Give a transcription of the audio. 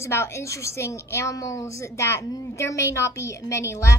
About interesting animals that there may not be many left.